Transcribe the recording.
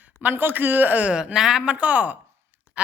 มันก็คือนะฮะมันก็